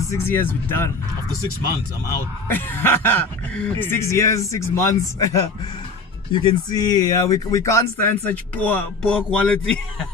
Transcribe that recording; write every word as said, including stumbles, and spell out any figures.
Six years, we're done. After six months, I'm out. Six years, six months. You can see uh, we, we can't stand such poor, poor quality.